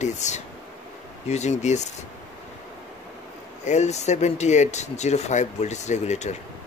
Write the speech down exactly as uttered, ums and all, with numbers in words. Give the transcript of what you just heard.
Using this L seventy-eight zero five voltage regulator.